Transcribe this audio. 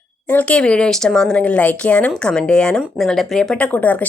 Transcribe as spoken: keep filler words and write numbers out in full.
നിങ്ങൾക്ക് ഈ video ഇഷ്ടമാകുന്നുണ്ടെങ്കിൽ like ചെയ്യാനും കമൻറ്റ് ചെയ്യാനും നിങ്ങളുടെ പ്രിയപ്പെട്ട കൂട്ടുകാർക്ക്.